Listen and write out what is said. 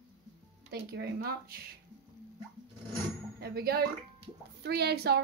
Thank you very much. There we go. 3 eggs are